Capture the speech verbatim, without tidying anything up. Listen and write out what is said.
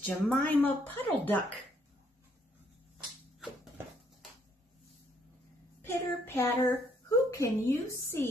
Jemima Puddle Duck. Pitter patter, who can you see?